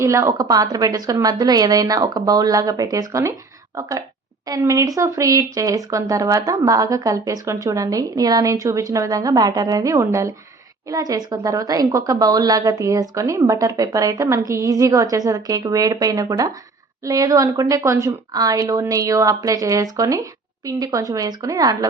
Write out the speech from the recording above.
ఇలా ఒక పాత్ర పెట్టేసుకొని మధ్యలో ఏదైనా ఒక బౌల్ లాగా పెట్టేసుకొని ఒక 10 minutes free heat చేసుకున్న తర్వాత బాగా కలిపేసుకొని చూడండి. ఇలా నేను చూపించిన విధంగా బ్యాటర్ అనేది ఉండాలి. ఇలా చేసుకున్న తర్వాత ఇంకొక బౌల్ లాగా తీసేసుకొని బటర్ పేపర్ అయితే మనకి ఈజీగా వచ్చేస్తుంది కేక్ వేడిపైన కూడా. లేదు అనుకుంటే కొంచెం ఆయిల్ నెయ్యి అప్లై చేసుకొని పిండి కొంచెం వేసుకొని దాంట్లో.